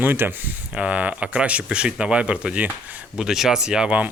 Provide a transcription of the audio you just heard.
А краще пишіть на Viber, тоді буде час, я вам.